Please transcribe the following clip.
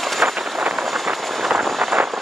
(no speech)